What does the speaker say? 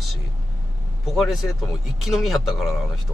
し、ポカリスエットも一気飲みやったからな、あの人。